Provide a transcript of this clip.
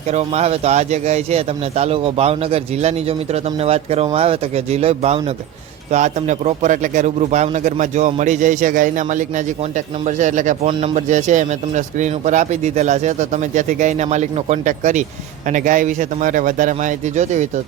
કરવામાં આવે તો આ જે ગાય છે તમને તાલુકો ભાવનગર, જિલ્લાની જો મિત્રો તમને વાત કરવામાં આવે તો કે જિલ્લો ભાવનગર. તો આ તમને પ્રોપર એટલે કે રૂબરૂ ભાવનગરમાં જોવા મળી જાય છે. ગાયના માલિકના જે કોન્ટેક્ટ નંબર છે, એટલે કે ફોન નંબર જે છે, એ મેં તમને સ્ક્રીન ઉપર આપી દીધેલા છે. તો તમે ત્યાંથી ગાયના માલિકનો કોન્ટેક્ટ કરી અને ગાય વિશે તમારે વધારે માહિતી જોતી હોય તો.